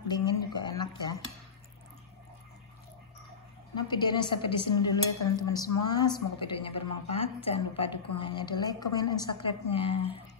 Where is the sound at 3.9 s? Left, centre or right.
Centre.